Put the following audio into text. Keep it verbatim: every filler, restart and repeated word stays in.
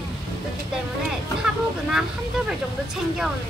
그렇기 때문에 사복은 한 한두 벌 정도 챙겨오는